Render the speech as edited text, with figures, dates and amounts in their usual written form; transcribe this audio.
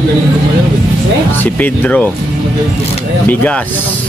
Si Pedro. Bigas.